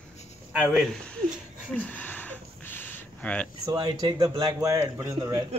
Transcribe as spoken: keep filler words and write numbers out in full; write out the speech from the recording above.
I will. All right. So I take the black wire and put it in the red.